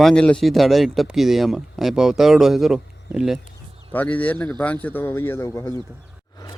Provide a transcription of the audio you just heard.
ભાંગ એટલે સીધા ડાયરેક્ટ ટપકી દે આમાં. અહીં પાવ તરડો છે જરો, એટલે ભાગી જાય ને કે ભાંગ છે તો વૈયા જાવ હજુ તો.